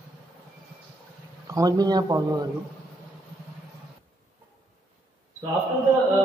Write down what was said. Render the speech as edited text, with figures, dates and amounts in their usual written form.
समझ में नहीं आया, पॉज कर दो। So after the